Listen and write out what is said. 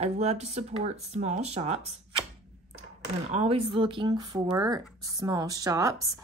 I love to support small shops. I'm always looking for small shops.